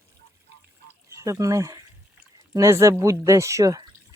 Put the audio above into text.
Щоб не забудь дещо.